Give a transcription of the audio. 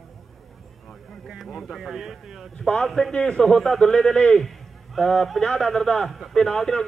جسپال سنگھ جی سہوتا دلے دے لئی $50 دا تے نال دی نال۔